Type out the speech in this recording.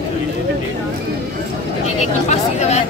Kayak kipas gitu kan.